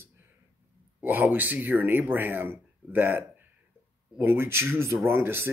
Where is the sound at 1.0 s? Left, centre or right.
Right.